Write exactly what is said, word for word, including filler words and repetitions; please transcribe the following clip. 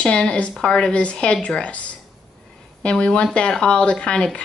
Is part of his headdress. And we want that all to kind of